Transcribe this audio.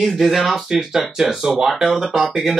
Is design of steel structure. So whatever the topic in